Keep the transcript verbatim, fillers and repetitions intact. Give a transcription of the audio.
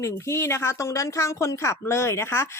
หนึ่งที่นะคะ ตรงด้านข้างคนขับเลยนะคะ